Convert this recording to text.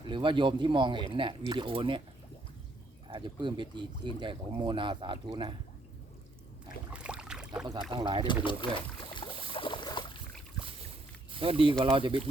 หรือว่าโยมที่มองเห็นเนี่ยวิดีโอเนี่ย อาจจะปลื้มปิติชื่นใจของโมนาสาธุนะ สรรพสัตว์ทั้งหลายได้ประโยชน์ด้วย ก็ดีกว่าเราจะไป